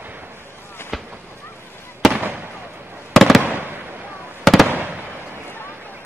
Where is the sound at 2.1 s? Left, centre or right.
Right.